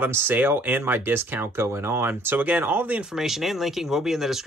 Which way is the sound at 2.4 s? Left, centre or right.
Right.